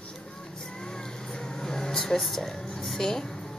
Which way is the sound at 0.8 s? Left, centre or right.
Centre.